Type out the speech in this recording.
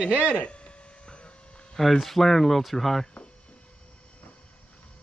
Hit it. He's flaring a little too high.